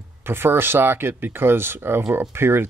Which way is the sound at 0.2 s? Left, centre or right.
Right.